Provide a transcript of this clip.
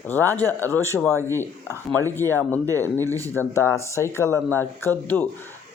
ರಾಜರೋಷವಾಗಿ ಮಳಿಗೆಯ ಮುಂದೆ ನಿಲ್ಲಿಸಿದಂತಹ ಸೈಕಲನ್ನು ಕದ್ದು.